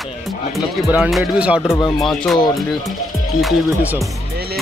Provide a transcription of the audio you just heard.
मतलब कि ब्रांडेड भी 60 रुपये, माचो और TT BT सब।